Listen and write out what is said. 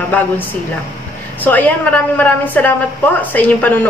Bagong Silang. So ayan, maraming maraming salamat po sa inyong panonood.